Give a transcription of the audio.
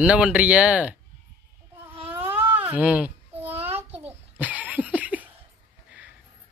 என்ன பண்ணுறீங்க? ம்.